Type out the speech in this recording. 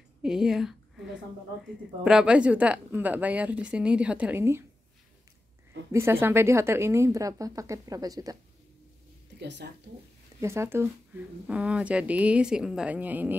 Iya. Udah sampai roti di bawah. Berapa juta Mbak bayar di sini di hotel ini? Bisa sampai di hotel ini berapa paket berapa juta? 31. 31. Oh, jadi si mbaknya ini.